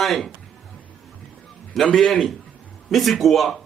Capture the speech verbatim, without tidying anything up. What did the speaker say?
Niambieni. Mi sikuwa.